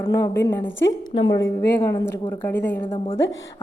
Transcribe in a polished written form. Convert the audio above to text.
வரணும் அப்படின்னு நினச்சி நம்மளுடைய விவேகானந்தருக்கு ஒரு கடிதம் எழுதும்போது.